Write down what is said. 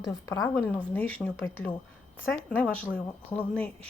Правильно в нижню петлю. Це не важливо. Головне,